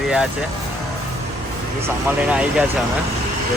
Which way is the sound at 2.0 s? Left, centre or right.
Centre.